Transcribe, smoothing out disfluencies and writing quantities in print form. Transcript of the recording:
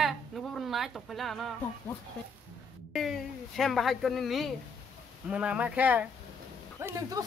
Nwng bo nai tok phaila ano. Sem bahai ko nini. Mwnama khe. Oi, nwng to.